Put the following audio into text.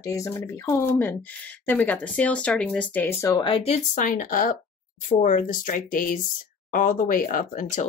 Days I'm going to be home, and then we got the sale starting this day. So I did sign up for the strike days all the way up until